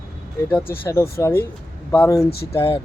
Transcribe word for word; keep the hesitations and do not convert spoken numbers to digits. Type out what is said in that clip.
এটা হচ্ছে শ্যাডো ফেরারি, বারো ইঞ্চি টায়ার।